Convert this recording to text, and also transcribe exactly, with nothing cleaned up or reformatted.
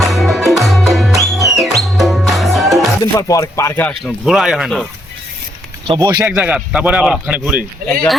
দিন পর পর পার্কে আসলো, ঘোরাই হয় না। সব বসে এক জায়গা, তারপরে আবার ওখানে ঘুরি।